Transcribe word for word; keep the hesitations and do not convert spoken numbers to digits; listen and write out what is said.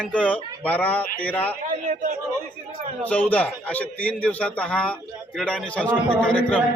दिनांक बारा, तेरा, चौदा असे तीन दिवसात हा क्रीडा आणि सांस्कृतिक कार्यक्रम.